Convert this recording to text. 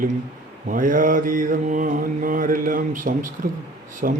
മായാതീതന്മാരെല്ലാം.